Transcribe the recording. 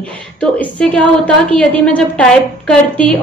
तो इससे क्या होता कि यदि मैं जब टाइप करती।